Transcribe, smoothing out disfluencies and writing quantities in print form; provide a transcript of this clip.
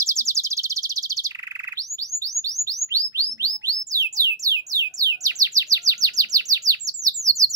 (no speech)